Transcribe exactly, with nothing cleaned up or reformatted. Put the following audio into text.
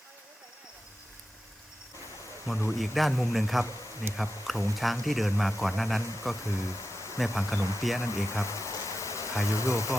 มาดูอีกด้านมุมหนึ่งครับนี่ครับโขลงช้างที่เดินมาก่อนหน้านั้นก็คือแม่พังขนมเปี๊ยะนั่นเองครับ พายโยโย่ก็